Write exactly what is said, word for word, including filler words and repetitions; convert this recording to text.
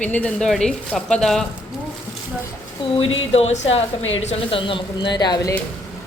പിന്നെ ഇതെന്തോ അടി പപ്പതാ പൂരി ദോശ ഒക്കെ മേടിച്ചോണ്ട് തന്നു നമുക്കിന്ന് രാവിലെ.